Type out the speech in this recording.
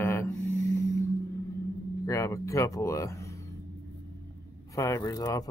Grab a couple of fibers off